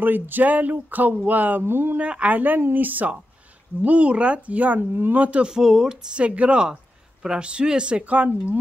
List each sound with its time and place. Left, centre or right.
0.0 s speech: right
1.6 s speech: right
2.0 s speech: right
4.9 s speech: right
5.2 s speech: right
5.5 s speech: centre
6.1 s speech: right